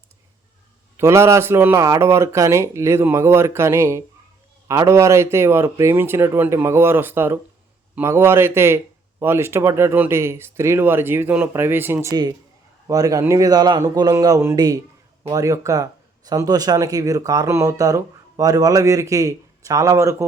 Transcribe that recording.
తులారాశిలో ఉన్న ఆడవారికి కానీ లేదు మగవారికి కానీ, ఆడవారైతే వారు ప్రేమించినటువంటి మగవారు వస్తారు. మగవారైతే వాళ్ళు ఇష్టపడ్డటువంటి స్త్రీలు వారి జీవితంలో ప్రవేశించి వారికి అన్ని విధాలా అనుకూలంగా ఉండి వారి యొక్క సంతోషానికి వీరు కారణమవుతారు. వారి వల్ల వీరికి చాలా వరకు.